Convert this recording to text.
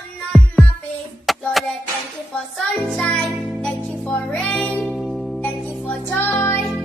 On my face. Lord, I thank you for sunshine, thank you for rain, thank you for joy.